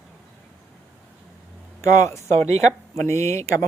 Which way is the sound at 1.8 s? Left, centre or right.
Left.